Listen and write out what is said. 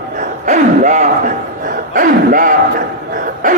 আল্লাহ আল্লাহ।